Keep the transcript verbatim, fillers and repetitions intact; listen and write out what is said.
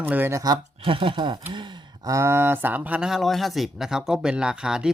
เลยนะครับ อ่าสามพันห้าร้อยห้าสิบนะครับ ก็เป็นราคาที่